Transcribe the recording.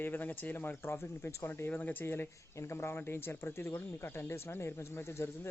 ఏ విధంగా చేయాలి, మనకి ట్రాఫిక్ని పెంచుకోవాలంటే ఏ విధంగా చేయాలి, ఇన్కమ్ రావాలంటే ఏం చేయాలి, ప్రతిదీ కూడా మీకు ఆ 10 డేస్లో నేర్పించడం అయితే జరుగుతుంది.